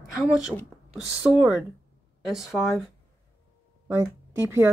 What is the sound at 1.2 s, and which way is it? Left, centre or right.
A woman's voice, centre.